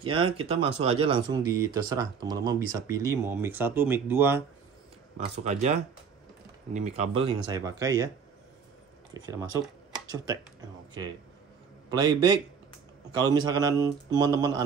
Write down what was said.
Ya, kita masuk aja langsung di terserah. Teman-teman bisa pilih mau mic 1, mic 2. Masuk aja. Ini mic kabel yang saya pakai ya. Oke, kita masuk. Cetek. Oke. Playback. Kalau misalkan teman-teman